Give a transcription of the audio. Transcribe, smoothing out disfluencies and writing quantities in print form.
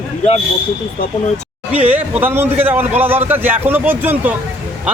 বিরাট বসতি স্থাপন হয়েছে। প্রধানমন্ত্রীকে যেমন বলা দরকার যে এখনো পর্যন্ত।